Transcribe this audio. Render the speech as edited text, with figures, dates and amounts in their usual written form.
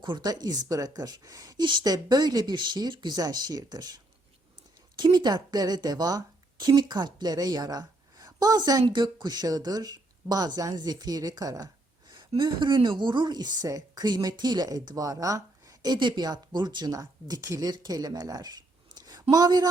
Okurda iz bırakır. İşte böyle bir şiir güzel şiirdir. Kimi dertlere deva, kimi kalplere yara. Bazen gök kuşağıdır, bazen zifiri kara. Mührünü vurur ise kıymetiyle edvara, edebiyat burcuna dikilir kelimeler. Mavera.